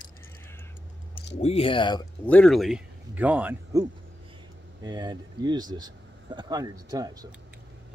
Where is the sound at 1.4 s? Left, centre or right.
Left.